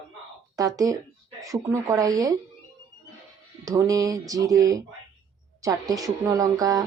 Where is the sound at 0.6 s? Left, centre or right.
Centre.